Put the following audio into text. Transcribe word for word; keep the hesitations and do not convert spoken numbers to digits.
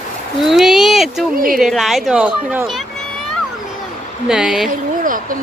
นี่จุ่มนี่ได้หลายดอกพี่น้อง ไหน ไม่รู้หรอกตรง